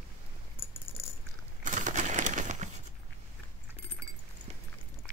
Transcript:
(no speech)